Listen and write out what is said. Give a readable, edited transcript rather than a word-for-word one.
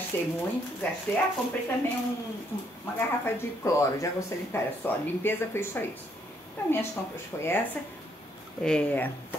Gastei muito, gastei. Ah, comprei também uma garrafa de cloro, de água sanitária só. Limpeza foi só isso. Então, minhas compras foi essa.